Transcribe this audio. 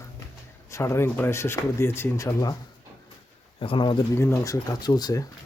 Shuttering প্রায় শেষ করে দিয়েছি ইনশাল্লাহ। এখন আমাদের বিভিন্ন অংশের কাজ চলছে।